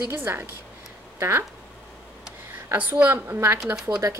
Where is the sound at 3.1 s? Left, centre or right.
Right.